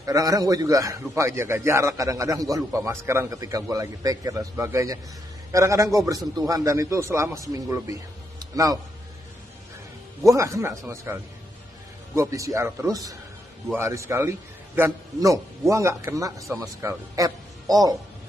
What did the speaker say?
Kadang-kadang gue juga lupa jaga jarak, kadang-kadang gue lupa maskeran ketika gue lagi take care dan sebagainya. Kadang-kadang gue bersentuhan dan itu selama seminggu lebih. Now, gue gak kena sama sekali. Gue PCR terus, 2 hari sekali, dan no, gue gak kena sama sekali. At all.